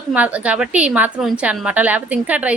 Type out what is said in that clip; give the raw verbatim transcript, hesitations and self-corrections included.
కాబట్టి ఈ మాత్రం ఉంచాను అనమాట, లేకపోతే ఇంకా డ్రై.